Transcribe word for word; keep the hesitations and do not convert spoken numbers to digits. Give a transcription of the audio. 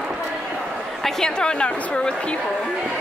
I can't throw it now because we're with people.